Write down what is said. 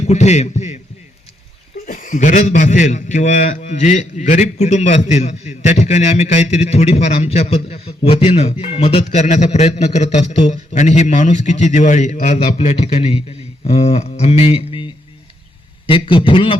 कुठे गरज भासेल किंवा जे गरीब कुटुंब असतील त्या ठिकाणी आम्ही काहीतरी थोडीफार आमच्या वतीनं मदत करण्याचा प्रयत्न करत असतो. आणि ही माणुसकीची दिवाळी आज आपल्या ठिकाणी आम्ही एक फुल.